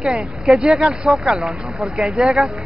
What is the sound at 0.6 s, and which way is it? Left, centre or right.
Speech, centre.